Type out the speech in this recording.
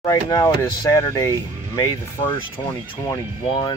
Right now it is Saturday, May the 1st, 2021.